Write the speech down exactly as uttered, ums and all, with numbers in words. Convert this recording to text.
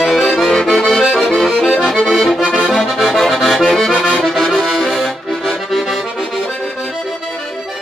(no speech)